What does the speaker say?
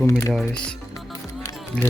Помиляюсь. Для